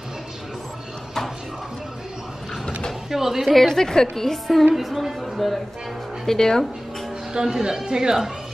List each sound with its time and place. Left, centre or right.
3.1 s speech: centre
3.4 s a woman's voice: centre
4.7 s a woman's voice: centre
6.2 s a woman's voice: centre
7.3 s speech: centre